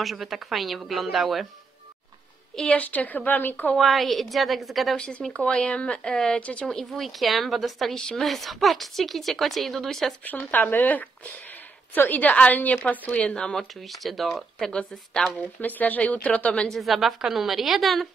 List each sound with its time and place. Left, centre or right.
0.0 s speech: centre
2.7 s speech: centre
3.7 s speech: centre
4.9 s speech: centre
10.5 s a woman's voice: left
15.6 s speech: left
16.7 s speech: centre